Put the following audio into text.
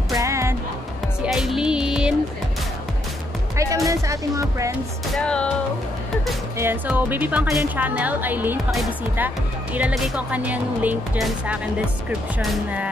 Friend, si Eileen. Hi kami na sa ating mga friends. Hello! Ayan, so baby pa ang kanyang channel, Eileen, pakibisita. Ilalagay ko ang kanyang link dyan sa aking description.